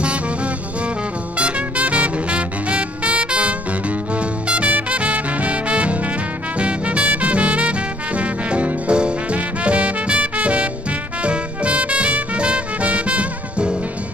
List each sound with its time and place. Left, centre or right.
0.0 s music: right
4.1 s swing music: right
6.6 s music: right